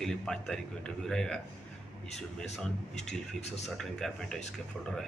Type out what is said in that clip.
के लिए 5 तारीख को इंटरव्यू रहेगा, जिसमें mason, steel fixer, shuttering carpenter, scaffolder।